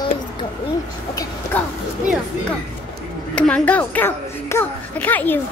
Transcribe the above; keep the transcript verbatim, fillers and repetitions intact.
Is going. Okay, go, Leo, go. Come on, go, go, go. I got you.